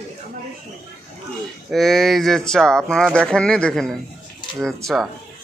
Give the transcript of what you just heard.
এই যে চা, আপনারা দেখেননি, দেখে নিন যে চা।